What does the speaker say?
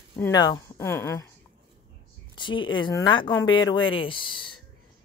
No. Mm-mm. She is not going to be able to wear this.